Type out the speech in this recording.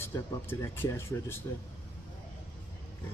Step up to that cash register.